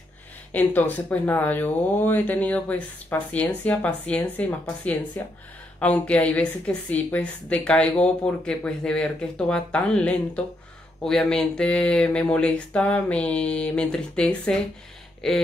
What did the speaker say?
Entonces, pues nada, yo he tenido pues paciencia, paciencia y más paciencia, aunque hay veces que sí, pues decaigo porque pues de ver que esto va tan lento, obviamente me molesta, me entristece.